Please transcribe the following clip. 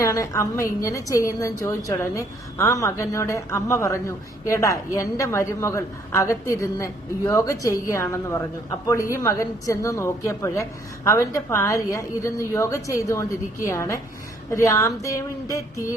അമ്മ ഇങ്ങനെ ചെയ്യുന്നതെന്ന് ചോദിച്ചുടനെ ആ മകനോട് അമ്മ പറഞ്ഞു, എടാ, എന്റെ മരുമകൾ അകത്തിരുന്ന് യോഗ ചെയ്യുകയാണെന്ന് പറഞ്ഞു. അപ്പോൾ ഈ മകൻ ചെന്ന് നോക്കിയപ്പോഴേ അവന്റെ ഭാര്യ ഇരുന്ന് യോഗ ചെയ്തുകൊണ്ടിരിക്കുകയാണ്. രാംദേവിന്റെ